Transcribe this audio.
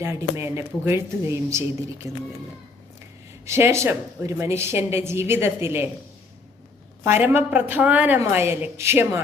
അടിമ എന്നെ പുകഴ്ത്തുകയും ചെയ്തിരിക്കുന്നു എന്ന്. ശേഷം ഒരു മനുഷ്യന്റെ ജീവിതത്തിലെ പരമപ്രധാനമായ ലക്ഷ്യമാണ്.